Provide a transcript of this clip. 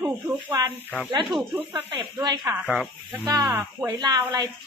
ถูกทุกวัน ครับ และถูกทุก step ด้วยค่ะ ครับ แล้วก็หวยลาวอะไร